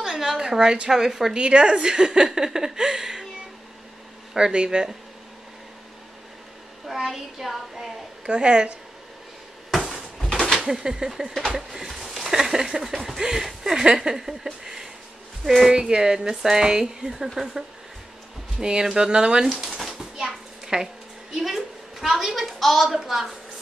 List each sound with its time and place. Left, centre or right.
0.0 s speech: centre
1.3 s speech: right; by 3.3 s centre
4.4 s speech: right
6.9 s speech: centre
8.3 s speech: right
9.7 s a sound: centre
10.6 s speech: centre
13.8 s a sound: centre
15.7 s speech: right
18.6 s speech: centre
19.5 s a sound: centre
20.6 s a woman's voice: centre